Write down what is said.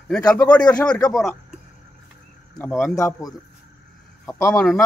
இன்னும் கல்பக்கோடி வருஷம் இருக்க போகிறான். நம்ம வந்தால் போதும். அப்பா அம்மா நல்லா.